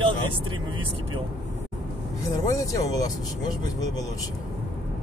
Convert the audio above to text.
Весь стрим и виски пил. Нормальная тема была, слушай, может быть, было бы лучше.